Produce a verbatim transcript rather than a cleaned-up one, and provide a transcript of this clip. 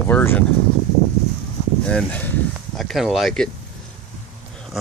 Version, and I kind of like it.